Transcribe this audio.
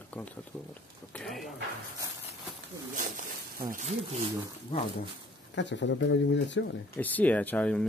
Contatore, ok. Buio, guarda. Cazzo, fa una bella illuminazione. Eh sì, c'ha.